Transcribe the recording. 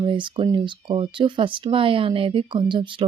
వేసుకొని చూసుకోవచ్చు. ఫస్ట్ వాయ అనేది కొంచెం స్లో.